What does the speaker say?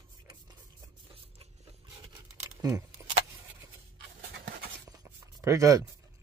Pretty good.